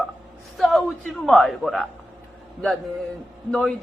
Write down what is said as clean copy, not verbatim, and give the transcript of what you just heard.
싸우지 말거라. 나는 너희들.